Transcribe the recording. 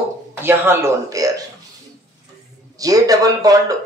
यहां lone pair, ये double bond.